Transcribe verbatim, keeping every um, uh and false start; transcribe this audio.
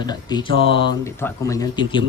Đợi tí cho điện thoại của mình tìm kiếm.